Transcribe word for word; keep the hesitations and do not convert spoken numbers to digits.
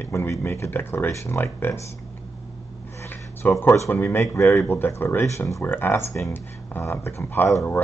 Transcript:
When we make a declaration like this. So of course, when we make variable declarations, we're asking uh, the compiler, we're